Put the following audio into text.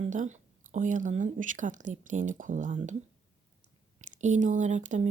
Oyala'nın 3 katlı ipliğini kullandım. İğne olarak da